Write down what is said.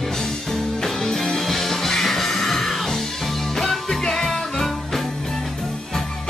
Come together.